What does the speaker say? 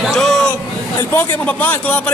Yo, el Pokémon, papá, esto va para